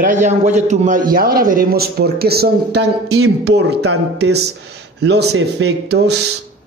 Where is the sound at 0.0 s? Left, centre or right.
Right.